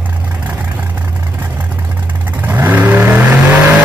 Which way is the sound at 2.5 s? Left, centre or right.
Right.